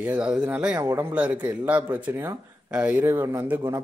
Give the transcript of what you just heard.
அதனால என் உடம்புல இருக்க எல்லா பிரச்சனையும் இறைவன் வந்து குண.